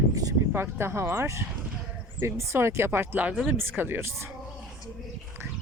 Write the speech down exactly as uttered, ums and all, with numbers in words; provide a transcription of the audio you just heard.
Küçük bir park daha var. Ve bir sonraki apartlarda da biz kalıyoruz.